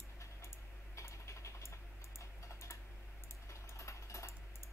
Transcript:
(no speech)